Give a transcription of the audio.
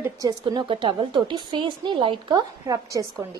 Dip చేసుకున్న ఒక towel తోటి ఫేస్ని లైట్గా రబ్ చేసుకోండి.